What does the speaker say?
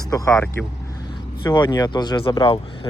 Місто Харків. Сьогодні я то вже забрав.